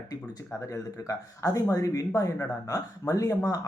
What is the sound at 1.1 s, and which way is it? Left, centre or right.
Speech, left.